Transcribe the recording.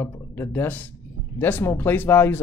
The decimal place values.